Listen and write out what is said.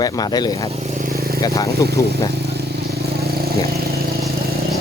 วะมาได้เลยครับ กระถางถูกๆนะ เนี่ย